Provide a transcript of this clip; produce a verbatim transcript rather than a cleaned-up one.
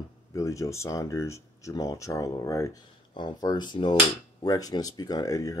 Billy Joe Saunders, Jermall Charlo, right? Um, first, you know, we're actually gonna speak on Eddie